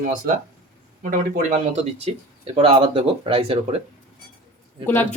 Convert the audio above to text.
মশলা মোটামুটি পরিমাণ মতো দিচ্ছি। এরপরে আবার দেবো রাইসের ওপরে। গোলাপ।